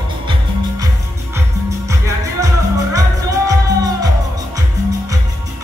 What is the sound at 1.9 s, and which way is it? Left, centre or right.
Music, centre.